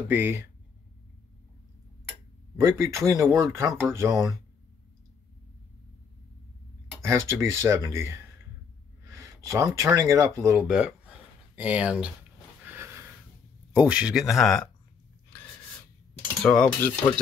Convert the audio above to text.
Be right between the word comfort zone has to be 70. So I'm turning it up a little bit, and oh, she's getting hot. So I'll just put